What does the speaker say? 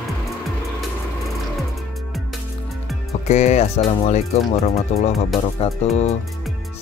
Oke, assalamualaikum warahmatullahi wabarakatuh.